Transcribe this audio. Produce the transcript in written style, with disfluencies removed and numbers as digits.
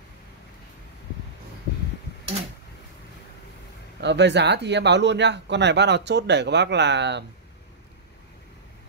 Về giá thì em báo luôn nhá. Con này bác nào chốt để các bác là.